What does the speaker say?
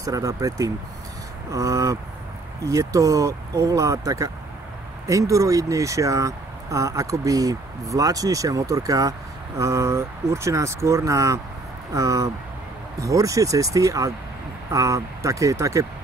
Strada predtým. Je to oveľa taká enduroidnejšia a akoby vláčnejšia motorka, určená skôr na horšie cesty a také.